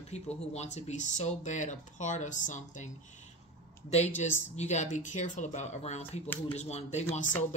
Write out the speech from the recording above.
People who want to be so bad a part of something, they just, you gotta be careful about around people who just want, they want so